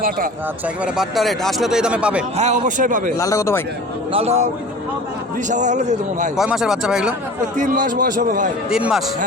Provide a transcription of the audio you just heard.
বাটা। আচ্ছা, একেবারে বাট্টা রেট, আসলে তো এই দামে পাবে। হ্যাঁ, অবশ্যই পাবে। লালটা কত ভাই? লালটা 20,000 হলে দিয়ে দেবো ভাই। কয় মাসের বাচ্চা ভাই এগুলো? 3 মাস বয়স হবে ভাই। 3 মাস।